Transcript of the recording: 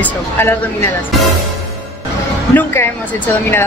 Eso, a las dominadas. Nunca hemos hecho dominadas.